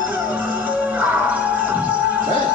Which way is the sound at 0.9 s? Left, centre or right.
Right.